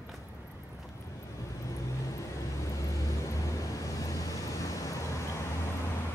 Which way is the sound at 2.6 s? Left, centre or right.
Left.